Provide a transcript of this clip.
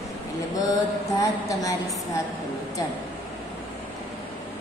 એટલે બધા જ તમારી સ્વાખોલો. ચાલો.